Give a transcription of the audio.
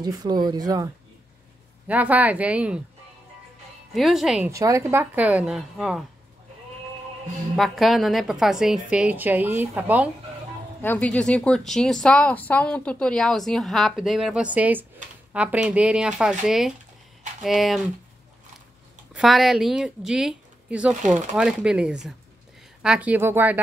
De flores, ó. Já vai, veinho. Viu, gente? Olha que bacana, ó. Bacana, né? Pra fazer enfeite aí, tá bom? É um videozinho curtinho, só um tutorialzinho rápido aí pra vocês aprenderem a fazer farelinho de isopor. Olha que beleza. Aqui eu vou guardar.